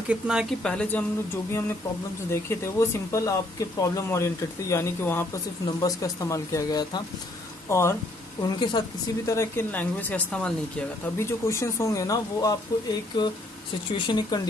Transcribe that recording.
कितना है कि पहले जब हम जो भी हमने प्रॉब्लम्स देखे थे वो सिंपल आपके प्रॉब्लम ओरिएंटेड थे, यानी कि वहाँ पर सिर्फ नंबर्स का इस्तेमाल किया गया था और उनके साथ किसी भी तरह के लैंग्वेज का इस्तेमाल नहीं किया गया था। अभी जो क्वेश्चंस होंगे ना वो आपको एक सिचुएशन, एक कंडीशन।